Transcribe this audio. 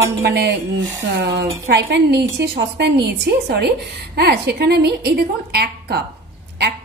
মানে fry pan নিয়েছি, saucepan নিয়েছি, সরি। হ্যাঁ, সেখানে আমি এই দেখুন 1 কাপ।